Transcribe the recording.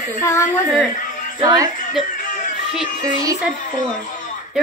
How long was it? They're like, she said 4.